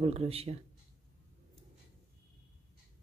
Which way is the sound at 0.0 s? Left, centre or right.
Right.